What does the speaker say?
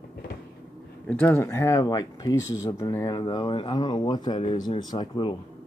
It doesn't have like pieces of banana though, and I don't know what that is, and it's like little.